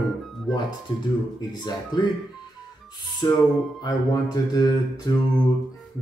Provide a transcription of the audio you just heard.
What to do exactly. So I wanted to